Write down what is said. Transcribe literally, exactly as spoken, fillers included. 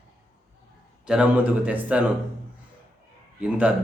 జనం ముందుకు తెస్తాను. ఇంత.